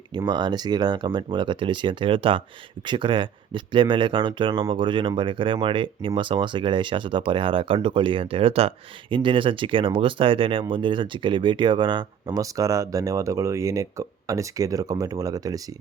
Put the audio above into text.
ನಿಮ್ಮ ಅನಿಸಿಕೆಗಳನ್ನು ಕಮೆಂಟ್ ಮೂಲಕ ತಿಳಿಸಿ ಅಂತ ಹೇಳ್ತಾ ವೀಕ್ಷಕರೇ, ಡಿಸ್ಪ್ಲೇ ಮೇಲೆ ಕಾಣುತ್ತಿರೋ ನಮ್ಮ ಗುರುಜಿ ನಂಬರ್ಗೆ ಕರೆ ಮಾಡಿ ನಿಮ್ಮ ಸಮಸ್ಯೆಗಳಿಗೆ ಶಾಶ್ವತ ಪರಿಹಾರ ಕಂಡುಕೊಳ್ಳಿ ಅಂತ ಹೇಳ್ತಾ ಇಂದಿನ ಸಂಚಿಕೆಯನ್ನು ಮುಗಿಸ್ತಾ ಇದ್ದೇನೆ. ಮುಂದಿನ ಸಂಚಿಕೆಯಲ್ಲಿ ಭೇಟಿಯಾಗೋಣ. ನಮಸ್ಕಾರ, ಧನ್ಯವಾದಗಳು. ಏನೇ ಅನಿಸಿಕೆ ಇದ್ದರೂ ಕಮೆಂಟ್ ಮೂಲಕ ತಿಳಿಸಿ.